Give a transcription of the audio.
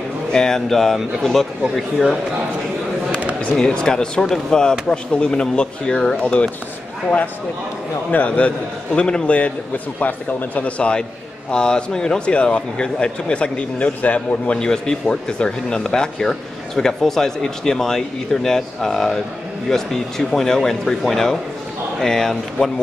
And if we look over here, it's got a sort of brushed aluminum look here, although it's plastic. No, the aluminum lid with some plastic elements on the side. Something we don't see that often here. It took me a second to even notice they have more than one USB port because they're hidden on the back here. So we've got full-size HDMI, Ethernet, USB 2.0 and 3.0, and one more.